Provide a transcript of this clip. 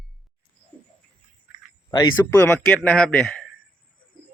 ไปซุปเปอร์มาร์เก็ตนะครับเนี่ย